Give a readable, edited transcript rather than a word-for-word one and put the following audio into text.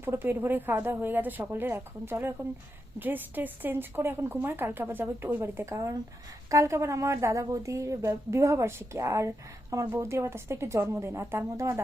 পুরো পেট ভরে খাওয়া দাওয়া হয়ে গেছে সকলের। এখন চলো এখন dress trace change করে এখন ঘুমায়। কালকে আবার যাবো একটু ওই বাড়িতে, কারণ কালকে আবার আমার দাদা বৌদির বিবাহবার্ষিকী, আর আমার বৌদির আবার তার সাথে একটু জন্মদিন, আর তার মধ্যে আমার।